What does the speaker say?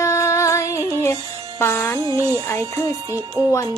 ย ปานนี้อ้ายคือสิอ้วน